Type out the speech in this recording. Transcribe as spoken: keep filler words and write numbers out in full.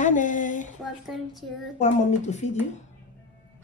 Channel. Welcome to. Want mommy to feed you?